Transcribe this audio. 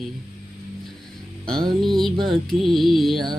আমি বাঁকে।